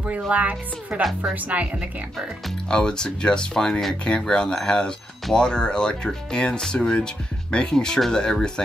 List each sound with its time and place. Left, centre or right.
0.3 s speech: right
2.7 s speech: centre